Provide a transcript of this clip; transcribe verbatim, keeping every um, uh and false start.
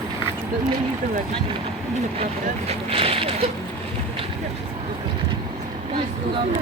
Не далеко. Біля прапора.